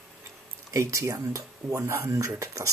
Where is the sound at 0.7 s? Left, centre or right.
Right.